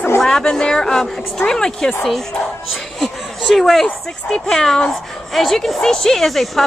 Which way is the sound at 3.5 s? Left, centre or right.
Centre.